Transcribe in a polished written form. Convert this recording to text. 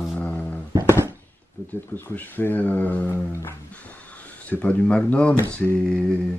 Peut-être que ce que je fais, c'est pas du magnum, c'est.